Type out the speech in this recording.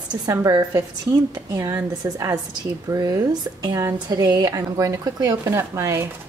It's December 15th, and this is As the Tea Brews, and today I'm going to quickly open up my